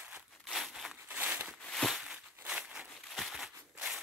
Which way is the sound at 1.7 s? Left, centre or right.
Centre.